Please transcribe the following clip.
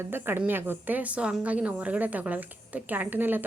ಕಡಿಮೆ ಆಗುತ್ತೆ. ಸೊ ಹಂಗಾಗಿ ನಾವು ಹೊರಗಡೆ ತಗೊಳ್ಳೋದಕ್ಕಿಂತ ಕ್ಯಾಂಟೀನಲ್ಲೇ.